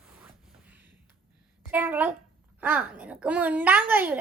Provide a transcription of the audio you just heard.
ആ, നിനക്ക് മിണ്ടാൻ കഴിയൂല.